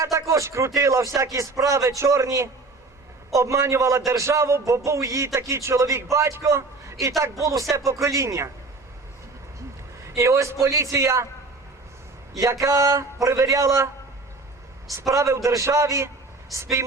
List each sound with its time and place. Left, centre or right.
0.0 s a man's voice: right
7.9 s a man's voice: right
10.2 s a man's voice: right
12.4 s a man's voice: right